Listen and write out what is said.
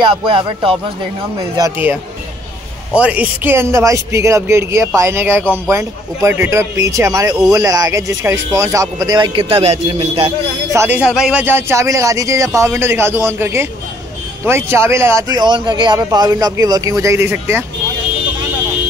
आपको यहाँ पे टॉप नॉच देखने को मिल जाती है। और इसके अंदर भाई स्पीकर अपग्रेड किया है, पायनियर का कंपोनेंट, ऊपर ट्विटर, पीछे हमारे ओवर लगाया गया, जिसका रिस्पॉन्स आपको पता है भाई कितना बेहतरीन मिलता है। साथ ही साथ भाई एक बार जहाँ चाबी लगा दीजिए, जब पावर विंडो दिखा दूँ ऑन करके, तो भाई चाबी लगाती ऑन करके यहाँ पे पावर विंडो आपकी वर्किंग हो जाएगी, देख सकते हैं।